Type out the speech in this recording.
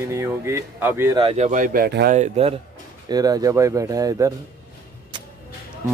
नहीं होगी। अब ये राजा भाई बैठा है इधर, ये राजा भाई बैठा है इधर।